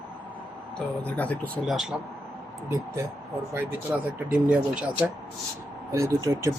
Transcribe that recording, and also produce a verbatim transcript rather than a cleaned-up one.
তো ওদের কাছে একটু চলে আসলাম দেখতে। ওর ভাই ভিতরে আছে, একটা ডিম নিয়ে বসে আছে। আর এই দুটো হচ্ছে।